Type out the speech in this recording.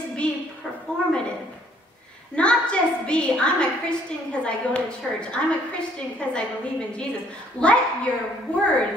Be performative. Not just be, I'm a Christian because I go to church. I'm a Christian because I believe in Jesus. Let your words